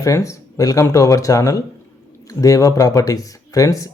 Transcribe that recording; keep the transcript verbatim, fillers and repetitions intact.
Friends, welcome to our channel Deva Properties. Friends.